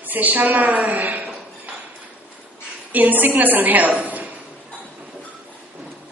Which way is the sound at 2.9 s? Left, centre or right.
Right.